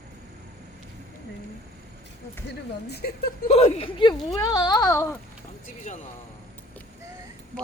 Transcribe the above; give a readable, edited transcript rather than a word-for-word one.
네. 나 재료 안 그게 뭐야? 빵집이잖아.